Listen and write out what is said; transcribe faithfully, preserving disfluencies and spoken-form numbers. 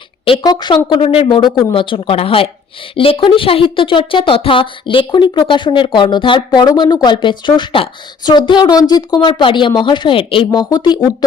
একক সংকলনের মোড়ক উন্মোচন করা হয়। লেখনী সাহিত্য চর্চা তথা লেখনী প্রকাশনের কর্ণধার, পরমাণু গল্পের স্রষ্টা শ্রদ্ধেয় রঞ্জিত কুমার পাড়িয়া মহাশয়ের এই মহতি উদ্যোগ।